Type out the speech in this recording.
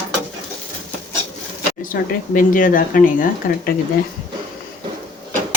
ನೋಡಿರಿ, ಬೆಂದಿರೋದು ಹಾಕೋಣ ಈಗ, ಕರೆಕ್ಟಾಗಿದೆ.